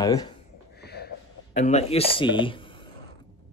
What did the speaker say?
And let you see.